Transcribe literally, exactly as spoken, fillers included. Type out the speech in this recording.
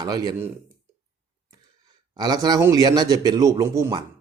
ร้อยเหรียญ อ่าลักษณะของเหรียญนะจะเป็นรูปหลวงปู่มั่น